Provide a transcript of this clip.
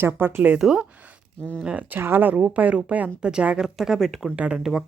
చెప్పట్లేదు. చాలా రూపాయి రూపాయి అంత జాగ్రత్తగా పెట్టుకుంటాడండి.